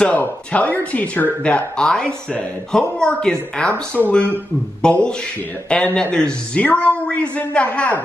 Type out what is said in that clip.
So tell your teacher that I said homework is absolute bullshit and that there's zero reason to have